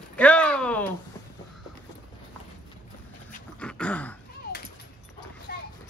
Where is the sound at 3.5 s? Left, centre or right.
Centre.